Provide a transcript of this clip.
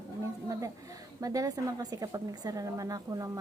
Madalas naman kasi kapag nagsara naman ako ng